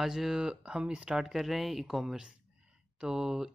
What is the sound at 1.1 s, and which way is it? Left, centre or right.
Speech, centre.